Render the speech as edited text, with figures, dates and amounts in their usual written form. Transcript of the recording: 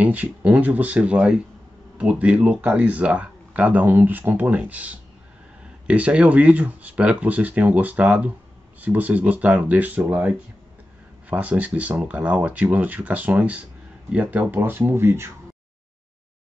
Onde você vai poder localizar cada um dos componentes. Esse aí é o vídeo, espero que vocês tenham gostado. Se vocês gostaram, deixe seu like, faça a inscrição no canal, ative as notificações e até o próximo vídeo.